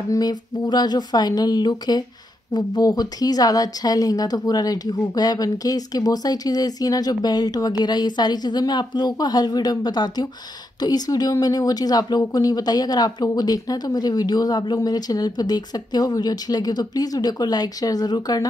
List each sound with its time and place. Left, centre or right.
0.1 s a woman's voice: left